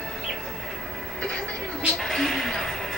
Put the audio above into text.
Because I didn't want you to know.